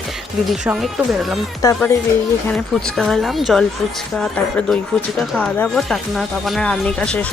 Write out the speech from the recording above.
দিদির সঙ্গে একটু বেরোলাম। তারপরে বেরিয়ে এখানে ফুচকা খেলাম, জল ফুচকা, তারপরে দই ফুচকা খাওয়া দাওয়ার পর তাতনার পাপানার আর্নিকা শেষ।